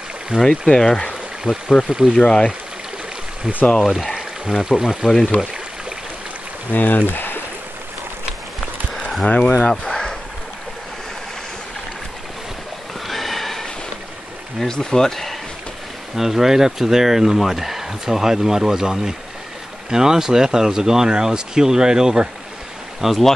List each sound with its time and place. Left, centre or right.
0.4 s speech: centre
1.5 s speech: centre
2.1 s speech: centre
3.8 s speech: centre
5.4 s a sound: centre
6.7 s speech: left
7.1 s a sound: left
9.3 s speech: left
9.6 s a sound: centre
13.0 s a sound: centre
14.6 s speech: centre
16.2 s speech: centre
22.9 s speech: centre